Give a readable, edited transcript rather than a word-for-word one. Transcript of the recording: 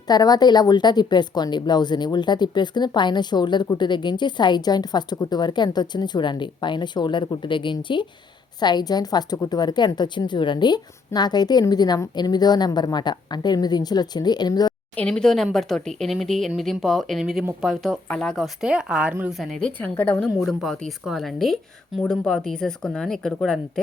తర్వాత ఇలా ఉల్టా తిప్పేసుకోండి బ్లౌజ్ని. ఉల్టా తిప్పేసుకుని పైన షోల్డర్ కుట్టు దగ్గరించి side joint first కుట్టు వరకు ఎంత వచ్చింది చూడండి. పైన షోల్డర్ కుట్టు దగ్గరించి side joint first కుట్టు వరకు ఎంత వచ్చింది చూడండి. నాకైతే 8వ నెంబర్ మాట, అంటే 8 ఇంచులు వచ్చింది. ఎనిమిదో నెంబర్ తోటి 8, 8.25, 8.30తో అలాగ వస్తే ఆర్మ్ లూజ్ అనేది చంక డౌన్ 3.25 తీసుకోవాలండి. 3.25 తీసేసుకున్నాను. ఇక్కడ కూడా అంతే.